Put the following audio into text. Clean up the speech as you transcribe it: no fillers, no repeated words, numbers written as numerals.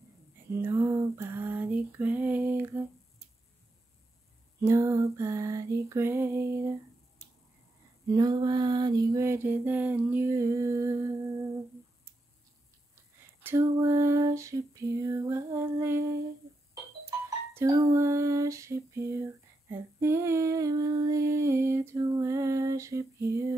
And nobody greater, nobody greater, nobody greater than you. To worship you I live, to worship you I live, I live to worship you.